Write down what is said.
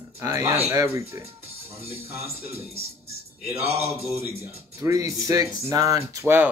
I am everything. From the constellations. It all go together. 3, 6, 9, 12.